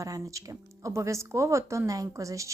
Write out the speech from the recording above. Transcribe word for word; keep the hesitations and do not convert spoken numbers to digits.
Варенички. Обов'язково тоненько.